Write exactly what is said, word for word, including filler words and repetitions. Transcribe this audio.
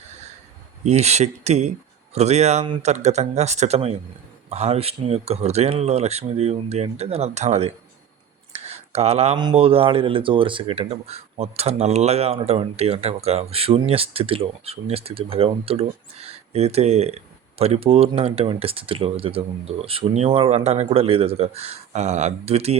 ఈ శక్తి హృదయాంతర్గతంగా స్థితమై ఉంది. మహావిష్ణువు యొక్క హృదయంలో లక్ష్మీదేవి ఉంది అంటే దాని అర్థం అదే. కాలాంబోదాళి లలితోరసికటి అంటే మొత్తం నల్లగా ఉన్నటువంటి, అంటే ఒక శూన్య స్థితిలో, శూన్యస్థితి భగవంతుడు ఏదైతే పరిపూర్ణమైనటువంటి స్థితిలో ఏదైతే ఉందో, శూన్యం అనడానికి కూడా లేదు, అది ఒక అద్వితీయ.